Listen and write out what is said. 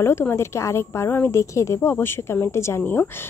তোমাদেরকে আরেকবারও আমি দেখিয়ে দেবো, অবশ্যই কমেন্টে জানিও।